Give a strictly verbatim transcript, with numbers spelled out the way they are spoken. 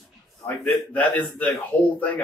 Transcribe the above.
Like that, that is the whole thing.